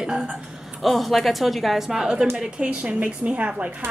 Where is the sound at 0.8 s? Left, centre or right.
Centre; by 3.7 s right.